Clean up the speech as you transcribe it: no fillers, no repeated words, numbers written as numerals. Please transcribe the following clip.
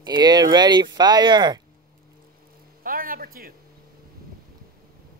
Yeah, ready, fire! Fire number 2.